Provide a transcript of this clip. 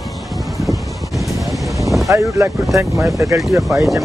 I would like to thank my faculty of IHM.